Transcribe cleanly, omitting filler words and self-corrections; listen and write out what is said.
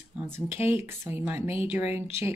on some cakes, or you might made your own